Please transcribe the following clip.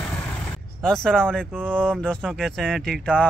अस्सलाम वालेकुम दोस्तों, कैसे हैं? ठीक ठाक।